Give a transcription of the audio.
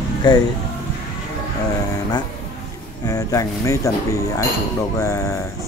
Kay nă. Chăng ni chăn pi ái chủ độc.